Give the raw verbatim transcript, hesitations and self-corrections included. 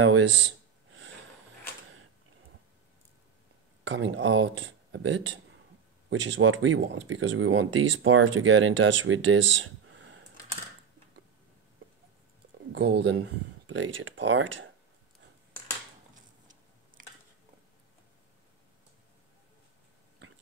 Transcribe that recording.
Now is coming out a bit, which is what we want, because we want this part to get in touch with this golden plated part.